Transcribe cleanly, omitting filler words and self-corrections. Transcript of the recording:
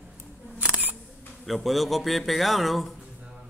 ¿Lo puedo copiar y pegar o no?